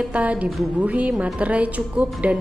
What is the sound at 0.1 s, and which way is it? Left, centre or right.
A woman's voice, right.